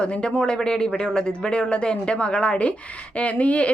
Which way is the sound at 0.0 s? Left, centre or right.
Left.